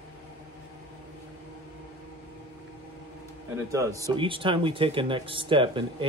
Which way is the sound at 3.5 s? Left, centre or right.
Centre.